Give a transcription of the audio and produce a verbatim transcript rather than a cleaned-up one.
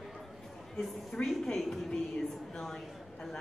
His three K P B is nine eleven.